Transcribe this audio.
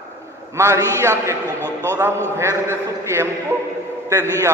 María, que como toda mujer de su tiempo, tenía